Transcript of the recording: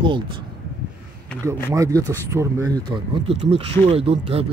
Cold. We might get a storm anytime. I wanted to make sure I don't have.